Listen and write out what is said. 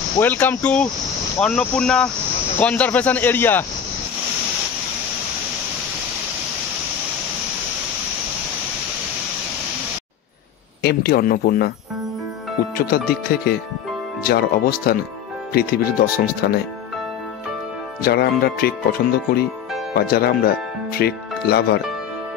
Welcome to Annapurna conservation area. MT Annapurna উচ্চতার দিক থেকে যার অবস্থান পৃথিবীর দশম স্থানে। যারা আমরা ট্রেক পছন্দ করি বা যারা আমরা ট্রেক লাভার,